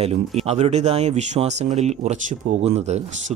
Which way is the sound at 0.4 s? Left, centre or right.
Right.